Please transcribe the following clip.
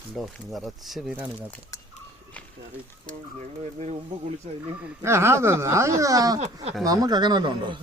ഉണ്ടോ, നിറച്ച് മീനാണ് ഇതിനകത്ത്. നമുക്ക് അങ്ങനെ വല്ലതും ഉണ്ടോ?